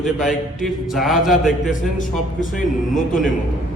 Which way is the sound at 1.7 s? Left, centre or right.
Left.